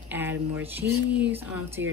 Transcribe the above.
Add more cheese onto your